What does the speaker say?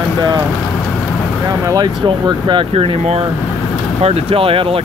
And yeah, my lights don't work back here anymore. Hard to tell I had